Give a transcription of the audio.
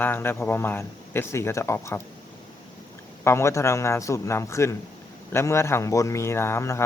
ล่างได้พอประมาณ S4 ก็จะ off ครับ ปั๊มก็จะทำงานสูบน้ำขึ้น และเมื่อถังบนมีน้ำนะครับ